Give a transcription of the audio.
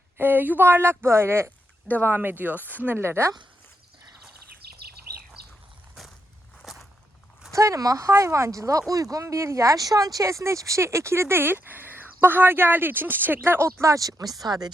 Yuvarlak böyle devam ediyor sınırları. Tarıma, hayvancılığa uygun bir yer. Şu an içerisinde hiçbir şey ekili değil. Bahar geldiği için çiçekler, otlar çıkmış sadece.